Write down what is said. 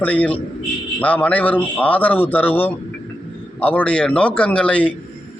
அடிப்படையில் நாம் அனைவரும் ஆதரவு தருவோம். அவருடைய நோக்கங்களை.